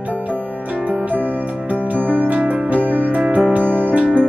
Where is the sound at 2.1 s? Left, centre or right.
Right.